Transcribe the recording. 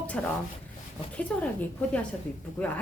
처럼 캐주얼하게 코디하셔도 이쁘고요.